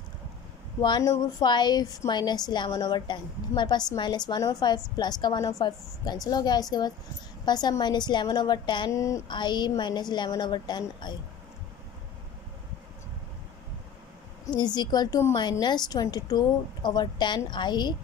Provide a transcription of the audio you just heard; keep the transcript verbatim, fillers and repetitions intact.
One over five minus eleven over ten, हमारे पास minus one over five plus का one over five cancel हो गया। इसके बाद पास है minus eleven over ten i minus eleven over ten i is equal to minus twenty two over ten i.